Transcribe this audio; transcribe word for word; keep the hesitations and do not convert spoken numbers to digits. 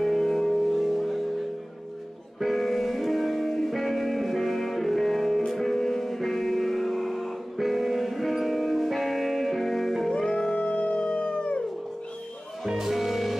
(no speech)